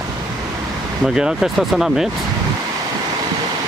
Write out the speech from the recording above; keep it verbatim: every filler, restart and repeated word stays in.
Mangueirão que é estacionamento.